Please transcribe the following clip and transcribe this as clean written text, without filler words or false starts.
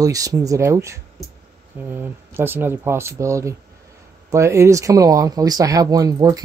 Really smooth it out. That's another possibility. But it is coming along. At least I have one working.